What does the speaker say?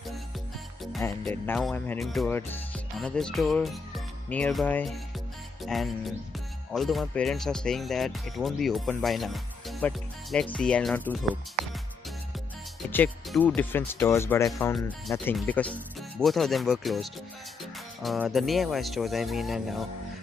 And now I'm heading towards another store nearby, and although my parents are saying that it won't be open by now, but let's see, I'll not lose hope. I checked two different stores, but I found nothing because both of them were closed. The nearby stores, I mean, and now.